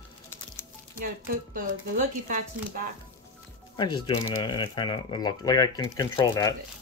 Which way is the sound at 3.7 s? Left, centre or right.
Centre.